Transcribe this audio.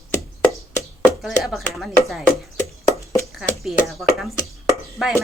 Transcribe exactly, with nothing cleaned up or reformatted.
ก็เลยเอาบักขามอันนี้ใส่ ขามเปียกบักขาม ใบ